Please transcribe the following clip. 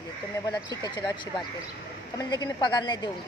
तो मैं बोला, ठीक है, चलो अच्छी बात है. तो मैंने, लेकिन मैं पगार नहीं दूंगी.